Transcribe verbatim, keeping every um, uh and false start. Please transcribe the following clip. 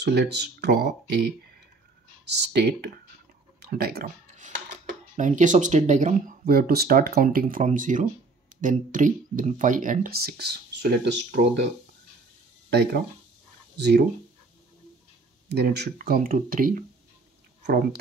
So let's draw a state diagram. Now in case of state diagram, we have to start counting from zero, then three, then five and six. So let us draw the diagram. zero, then it should come to three, from